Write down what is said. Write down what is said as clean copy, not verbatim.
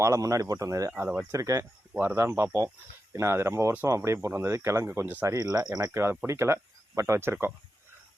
வாழை முன்னாடி போட்டிருந்தது, அதை வச்சுருக்கேன், வருதான்னு பார்ப்போம். ஏன்னா அது ரொம்ப வருஷம் அப்படியே போட்டிருந்தது. கிழங்கு கொஞ்சம் சரியில்லை, எனக்கு அது பிடிக்கல, பட் வச்சுருக்கோம்.